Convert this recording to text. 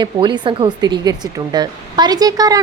Police സംഘവും സ്ഥിരീകരിച്ചിട്ടുണ്ട്. പരിചയക്കാരാണ്.